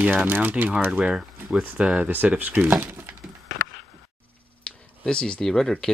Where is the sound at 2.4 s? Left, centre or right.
Right.